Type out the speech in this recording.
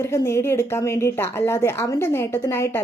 നേടിയെടുക്കാൻ വേണ്ടിയിട്ടാ, അല്ലാതെ അവന്റെ നേട്ടത്തിനായിട്ടല്ല.